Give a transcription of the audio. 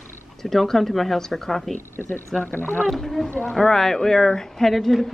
So don't come to my house for coffee because it's not going to happen. All right, we are headed to the